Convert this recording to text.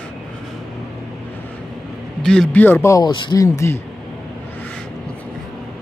دي ال B 24 D.